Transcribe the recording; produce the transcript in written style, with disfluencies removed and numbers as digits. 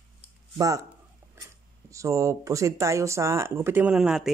Back. So, proceed tayo sa gupitin muna natin.